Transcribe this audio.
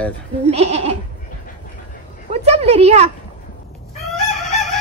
Meh. What's up, Lydia?